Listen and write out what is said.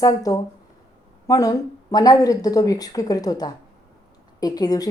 चालतो. म्हणून मनाविरुद्ध तो भिक्षुकी करीत होता. एके दिवशी.